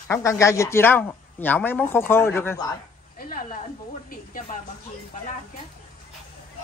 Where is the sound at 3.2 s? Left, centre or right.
Left.